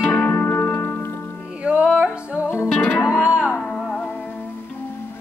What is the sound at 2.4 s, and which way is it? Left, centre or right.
Music, left.